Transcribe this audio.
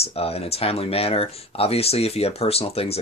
in a timely manner. Obviously, if you have personal things